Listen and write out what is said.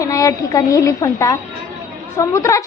ना या ठिकाणी एलिफंटा समुद्राच्या.